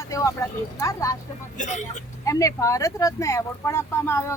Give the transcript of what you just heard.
તેઓ આપણા દેશના રાષ્ટ્રપતિ બન્યા. એમને ભારત રત્ન એવોર્ડ પણ આપવામાં આવ્યો.